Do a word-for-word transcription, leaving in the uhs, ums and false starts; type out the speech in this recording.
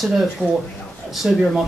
For Serbia and